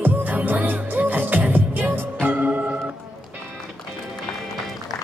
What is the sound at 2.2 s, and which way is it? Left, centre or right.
Organ, right.